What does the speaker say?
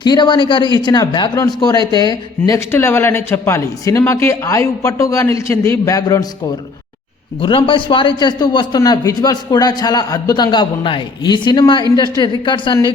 కీరవాణి గారు ఇచ్చిన background score అయితే నెక్స్ట్ లెవెల్ అని చెప్పాలి. సినిమాకి ఆయువు పట్టుగా నిలిచింది బ్యాక్గ్రౌండ్ స్కోర్. గుర్రంపై స్వారీ చేస్తూ వస్తున్న విజువల్స్ కూడా చాలా అద్భుతంగా ఉన్నాయి. ఈ cinema industry records అన్ని